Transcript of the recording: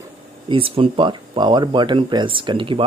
इस फोन पर power button press करने के बाद।